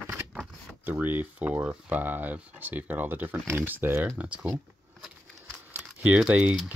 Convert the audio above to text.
3, 4, 5. So you've got all the different inks there. That's cool. Here they